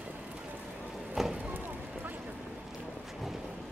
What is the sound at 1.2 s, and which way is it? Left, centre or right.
Vehicle, centre.